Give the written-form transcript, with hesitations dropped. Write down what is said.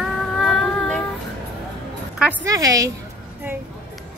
Carson, say hey. Hey.